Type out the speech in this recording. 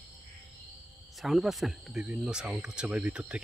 Sound পাচ্ছেন? বিভিন্ন sound হচ্ছে ভাই ভিতর থেকে।